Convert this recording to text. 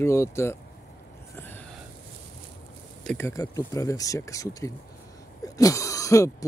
Природата, така както правя всяка сутрин.